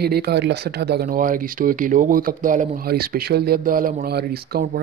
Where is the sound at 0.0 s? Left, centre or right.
Right.